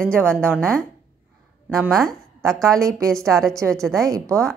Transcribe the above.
வந்தோடனே நம்ம தக்காளி பேஸ்ட் அரைச்சி வச்சதை இப்போது.